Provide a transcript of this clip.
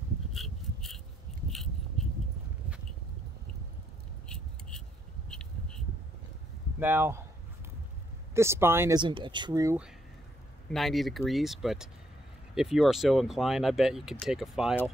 Now, this spine isn't a true 90 degrees, but if you are so inclined, I bet you could take a file.